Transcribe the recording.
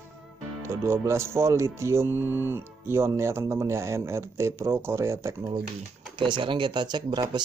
Tuh 12 volt lithium ion ya teman-teman ya, NRT Pro Korea Teknologi. Oke, sekarang kita cek berapa.